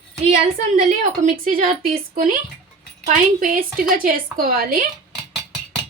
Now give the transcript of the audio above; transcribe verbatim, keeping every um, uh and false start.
ఈ అలసందలి ఒక mixie jar తీసుకొని ఫైన్ పేస్ట్గా చేసుకోవాలి.